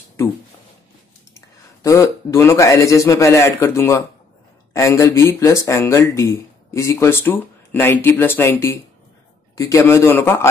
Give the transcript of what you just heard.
2। तो दोनों का LHS में पहले ऐड कर दूंगा, angle B plus angle D is equals to 90 plus 90, क्योंकि अब मैं दोनों का।